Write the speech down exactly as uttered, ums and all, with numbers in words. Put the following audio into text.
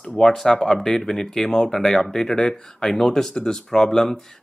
WhatsApp update when it came out and I updated it, I noticed this problem.